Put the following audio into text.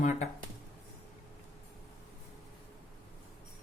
అన్నమాట.